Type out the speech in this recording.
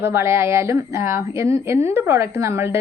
ഇപ്പോൾ വളയായാലും എന്ത് പ്രോഡക്റ്റ് നമ്മളുടെ.